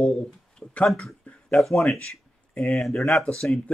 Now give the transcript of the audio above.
country. That's one issue. And they're not the same thing.